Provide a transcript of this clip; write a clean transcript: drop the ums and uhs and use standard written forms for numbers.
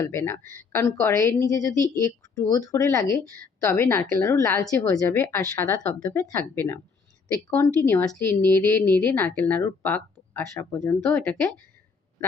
চলবে না, কারণ কড়াইয়ের নিচে যদি একটুও ধরে লাগে তবে নারকেল নাড়ু লালচে হয়ে যাবে আর সাদা ধপধপে থাকবে না। তাই কন্টিনিউয়াসলি নেড়ে নেড়ে নারকেল নাড়ুর পাক আসা পর্যন্ত এটাকে।